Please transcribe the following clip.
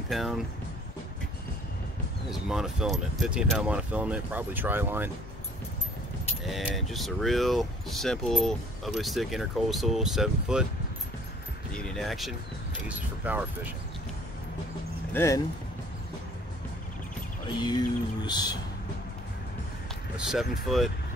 Pound is monofilament, 15 pound monofilament, probably triline, and just a real simple Ugly Stik Intracoastal 7 foot Canadian action. I use it for power fishing. And then I use a 7 foot.